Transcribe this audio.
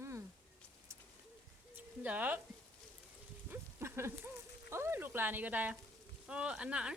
เดี๋ยว โอ้ย ลูกหลานนี่ก็ได้ โอ้ อันนั้น